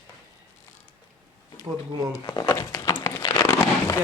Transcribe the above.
Pod gumą.